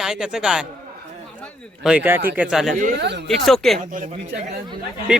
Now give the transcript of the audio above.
आहे त्याचं काय? होय काय? ठीक आहे, चालेल, it's okay.